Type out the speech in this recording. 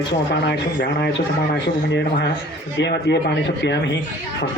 సోమపానాయ వ్యానాయ సమానాయ భూమియే నమః. मध्ये मध्ये పాణి సమర్పయామి.